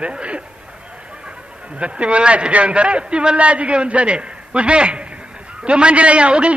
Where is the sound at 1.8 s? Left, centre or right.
Right.